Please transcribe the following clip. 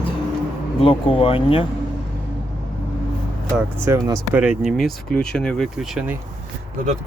Блокування. Так, це у нас передній міст включений, виключений. Додатково.